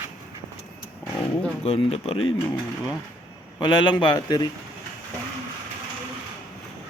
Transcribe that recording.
Oo, ganda pa rin, oh, di ba? Wala lang battery.